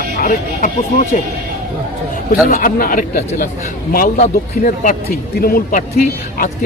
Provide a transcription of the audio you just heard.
আরেক আর প্রশ্ন আছে? বলছিলাম আর না, আরেকটা আছে লাস্ট। মালদা দক্ষিণের প্রার্থী, তৃণমূল প্রার্থী আজকে।